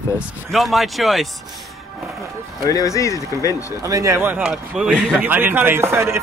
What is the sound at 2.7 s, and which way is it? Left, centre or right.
Speech, left.